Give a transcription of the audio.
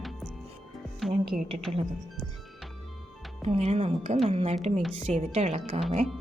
ഞാൻ കേട്ടിട്ടുള്ളത്. അങ്ങനെ നമുക്ക് നന്നായിട്ട് മിക്സ് ചെയ്തിട്ട് ഇളക്കാവേ.